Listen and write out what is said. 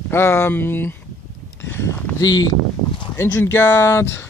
The engine guard.